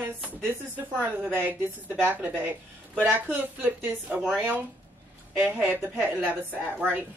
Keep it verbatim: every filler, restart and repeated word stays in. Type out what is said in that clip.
This is the front of the bag. This is the back of the bag. But I could flip this around and have the patent leather side, right?